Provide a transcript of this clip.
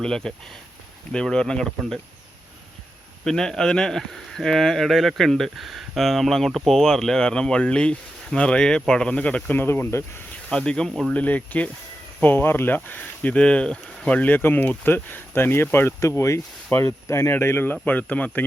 ഉള്ളിലൊക്കെ ഇത് ഇവിടെ ഒരെണ്ണം കിടപ്പുണ്ട്. പിന്നെ അതിന് ഇടയിലൊക്കെ ഉണ്ട്. നമ്മളങ്ങോട്ട് പോവാറില്ല, കാരണം വള്ളി നിറയെ പടർന്ന് കിടക്കുന്നത് കൊണ്ട് അധികം ഉള്ളിലേക്ക് പോവാറില്ല. ഇത് വള്ളിയൊക്കെ മൂത്ത് തനിയെ പഴുത്ത് പോയി, അതിനിടയിലുള്ള പഴുത്ത മത്തങ്ങ.